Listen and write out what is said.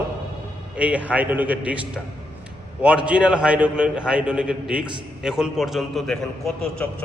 এই হাইড্রোলিকের ডিস্কটা original হাইড্রোলিকের disk এখন পর্যন্ত দেখেন কত চকচক।